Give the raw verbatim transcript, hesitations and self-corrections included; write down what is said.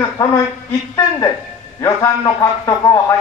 その一点で予算の獲得を。